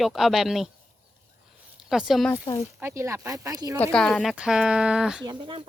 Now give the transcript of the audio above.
จกเอาแบบนี้ ก็เสื้อมาใส่ ไปตีหลับไปไปขี่รถ ตะกร้านะคะ เสียมไปนั่ง